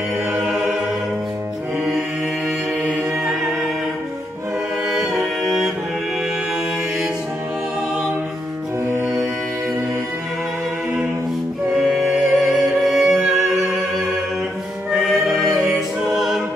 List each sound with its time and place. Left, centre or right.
0.5 s music: centre
2.8 s music: centre
5.4 s music: centre
9.0 s music: right
11.8 s music: centre
14.9 s music: centre